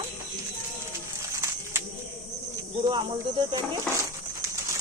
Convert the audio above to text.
গুঁড়ো আমুল দুধের প্যাকেট।